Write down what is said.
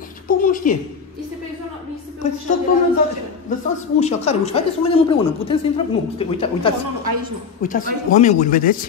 Păi nu știe. Este pe zona, este pe ușa Păi tot, de la doamnă, dar lăsați ușa, care ușa? Haideți să o vedem împreună. Putem să intrăm? Nu, uitați. Nu, nu, aici nu. Uitați, oameni buni, vedeți?